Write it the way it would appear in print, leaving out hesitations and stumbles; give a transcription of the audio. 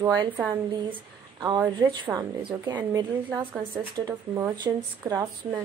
Royal families or rich families, okay. And middle class consisted of merchants, craftsmen.